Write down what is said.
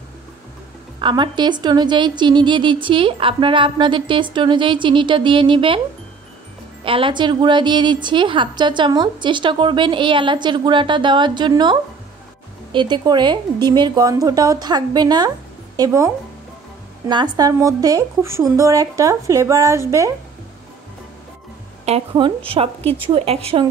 আমার টেস্ট অনুযায়ী চিনি দিয়ে দিচ্ছি, আপনারা আপনাদের টেস্ট অনুযায়ী চিনিটা দিয়ে নেবেন। এলাচের গুঁড়া দিয়ে দিচ্ছি হাফ চা চামচ। চেষ্টা করবেন এই এলাচের গুঁড়াটা দেওয়ার জন্য, এতে করে ডিমের গন্ধটাও থাকবে না এবং নাস্তার মধ্যে খুব সুন্দর একটা ফ্লেভার আসবে। এখন সব কিছু একসঙ্গে।